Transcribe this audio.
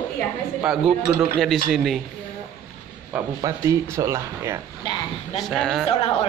Pak Gub duduknya di sini. Pak Bupati seolah ya. Nah, dan kami seolah-olah.